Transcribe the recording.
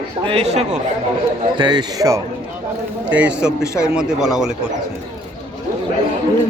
2300। 2300, 2300-2400 এর মধ্যে বলা বলি করতেছে।